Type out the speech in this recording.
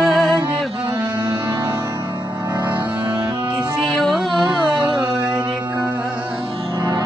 हूँ किसी और का।